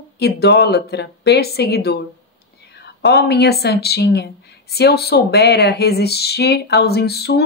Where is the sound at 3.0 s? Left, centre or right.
Left.